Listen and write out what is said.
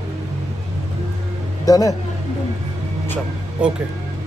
Done है, चलो okay.